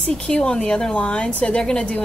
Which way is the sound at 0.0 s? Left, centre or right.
Centre.